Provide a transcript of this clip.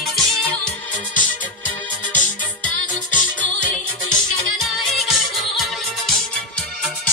Стану такой, как она и как он.